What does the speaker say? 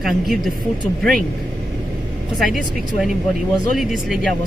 Can give the food to bring, because I didn't speak to anybody. It was only this lady I was.